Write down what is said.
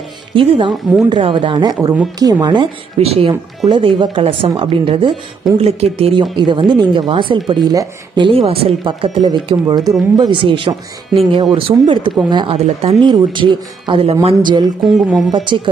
இதுதான் மூன்றாவதான ஒரு முக்கியமான விஷயம். குலதெய்வ கலசம் அப்படின்றது உங்களுக்கே தெரியும். இதை வந்து நீங்க வாசல் படியில நிலைவாசல் பக்கத்துல வைக்கும் பொழுது ரொம்ப விசேஷம். நீங்க ஒரு சொம்பு எடுத்துக்கோங்க, அதுல தண்ணீர் ஊற்றி அதுல மஞ்சள், குங்குமம், பச்சை